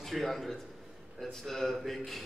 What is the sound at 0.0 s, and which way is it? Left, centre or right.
A man's voice, centre.